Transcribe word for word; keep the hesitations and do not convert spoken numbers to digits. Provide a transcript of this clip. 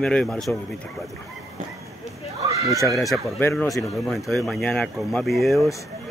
Primero de marzo de dos mil veinticuatro. Muchas gracias por vernos y nos vemos entonces mañana con más videos.